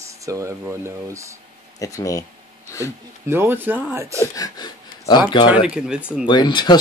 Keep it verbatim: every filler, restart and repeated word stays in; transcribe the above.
So everyone knows. It's me. No, it's not. Stop trying to Oh, God. convince them. Wait until.